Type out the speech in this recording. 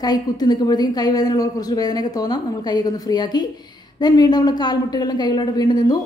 കൈ കുത്തി നിൽക്കുമ്പോഴത്തേക്കും കൈ വേദനയുള്ളവർക്ക് കുറച്ച് വേദനയൊക്കെ തോന്നാം. നമ്മൾ കൈയൊക്കെ ഒന്ന് ഫ്രീ ആക്കി. Then വീണ്ടും നമ്മൾ കാൽമുട്ടുകളിലും കൈകളോട് വീണ്ടും നിന്നു.